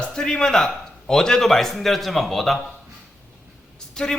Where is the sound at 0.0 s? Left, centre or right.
Centre.